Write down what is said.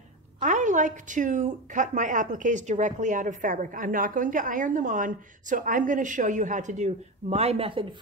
I like to cut my appliques directly out of fabric. I'm not going to iron them on, so I'm going to show you how to do my method.